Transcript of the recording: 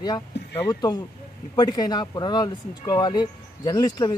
ప్రభుత్వం ఇప్పటికైనా పునరాలోచించుకోవాలి. జర్నలిస్టుల మీద.